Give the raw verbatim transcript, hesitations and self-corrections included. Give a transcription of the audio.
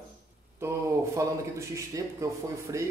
Tô falando aqui do X T porque foi o freio.